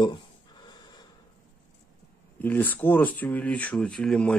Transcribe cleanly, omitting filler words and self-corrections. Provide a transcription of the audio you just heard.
Или скорость увеличивать, или